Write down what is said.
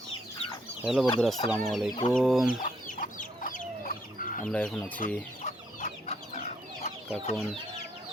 Hello বন্ধুরা, আসসালামু আলাইকুম। আমরা এখন আছি কাকন।